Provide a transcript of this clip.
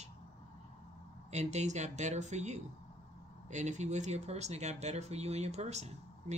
And things got better for you. And if you're with your person, it got better for you and your person.